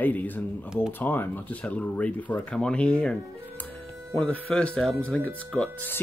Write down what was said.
80s and of all time. I just had a little read before I come on here, and one of the first albums, I think it's got